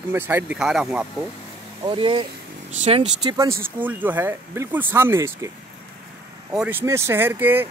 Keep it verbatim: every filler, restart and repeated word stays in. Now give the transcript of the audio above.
मैं साइड दिखा रहा हूँ आपको, और ये Saint Stephen's school जो है बिल्कुल सामने है इसके, और इसमें शहर के।